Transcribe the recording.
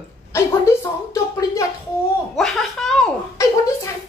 ไอคนที่สองจบปริญญาโท ว้าว ไอคนที่สาม